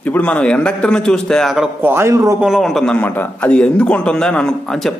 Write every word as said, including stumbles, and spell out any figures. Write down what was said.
ఇప్పుడు మనం ఇండక్టర్ని చూస్తే అక్కడ కాయిల్ రూపంలో ఉంటుందన్నమాట. అది ఎందుకు ఉంటుంది అని అని చెప్తాం.